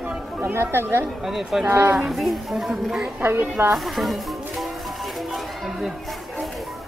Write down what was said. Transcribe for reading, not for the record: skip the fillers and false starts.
Panatag ra. Ano, 5 Sa kapit bahay. Hindi.